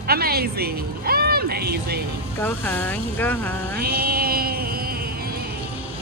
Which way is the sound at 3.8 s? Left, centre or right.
Right.